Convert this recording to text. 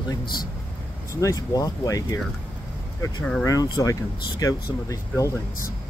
Buildings. It's a nice walkway here. I'm gonna turn around so I can scout some of these buildings.